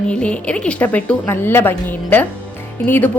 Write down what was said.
ഭംഗിയില്ലേ? എനിക്കിഷ്ടപ്പെട്ടു, നല്ല ഭംഗിയുണ്ട്. ഇനി.